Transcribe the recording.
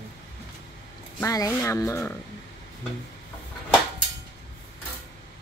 305 á. Ừ.